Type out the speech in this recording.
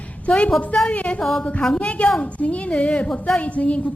저희 법사위에서 그 강혜경 증인을 법사위 증인.